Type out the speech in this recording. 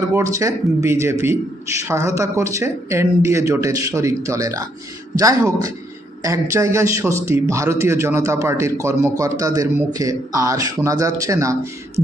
গড়ছে BJP, সহায়তা করছে NDA জোটের শরিক দলেরা। যাই হোক, এক জায়গায় স্বস্তি, ভারতীয় জনতা পার্টির কর্মকর্তাদের মুখে আর শোনা যাচ্ছে না।